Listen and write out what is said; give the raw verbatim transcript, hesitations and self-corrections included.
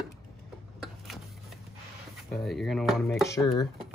But you're gonna wanna make sure.